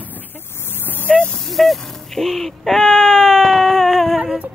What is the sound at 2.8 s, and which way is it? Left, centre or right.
Baby cry, centre.